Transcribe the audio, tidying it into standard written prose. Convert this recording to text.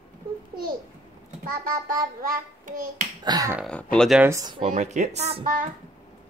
Apologize for my kids.